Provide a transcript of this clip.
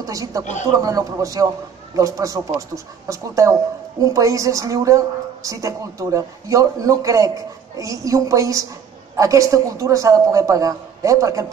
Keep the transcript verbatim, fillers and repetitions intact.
Protegit de cultura amb la no aprovació dels pressupostos. Escolteu, un país és lliure si té cultura. Jo no crec, i, i un país, aquesta cultura s'ha de poder pagar, eh? Perquè el